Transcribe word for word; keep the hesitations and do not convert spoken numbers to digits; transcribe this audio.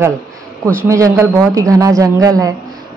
कुसमी जंगल बहुत ही घना जंगल है।